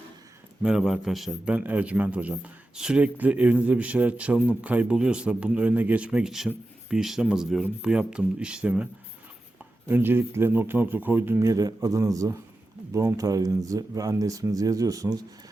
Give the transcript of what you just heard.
Merhaba arkadaşlar, ben Ercüment Hocam. Sürekli evinizde bir şeyler çalınıp kayboluyorsa bunun önüne geçmek için bir işlem hazırlıyorum. Bu yaptığımız işlemi öncelikle nokta nokta koyduğum yere adınızı, doğum tarihinizi ve anne isminizi yazıyorsunuz.